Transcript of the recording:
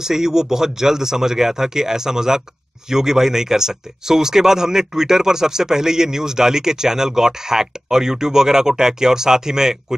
से ही वो बहुत जल्द समझ गया था कि ऐसा मजाक योगी भाई नहीं कर सकते। सो उसके बाद हमने ट्विटर पर सबसे पहले ये न्यूज डाली कि channel got hacked और यूट्यूब वगैरह को टैग किया और साथ ही में कुछ।